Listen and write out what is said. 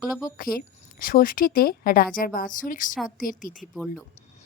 শুক্লপক্ষের ষষ্ঠীতে রাজার বাৎসরিক শ্রাদ্ধের তিথি পড়ল।